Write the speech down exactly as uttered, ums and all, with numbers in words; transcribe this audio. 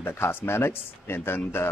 The cosmetics and then the